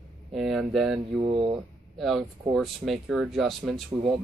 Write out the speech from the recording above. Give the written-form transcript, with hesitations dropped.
And then you will, of course, make your adjustments. We won't